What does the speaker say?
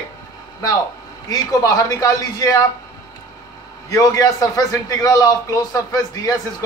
Now E को बाहर निकाल लीजिए आप, ये हो गया surface integral of close surface ds is।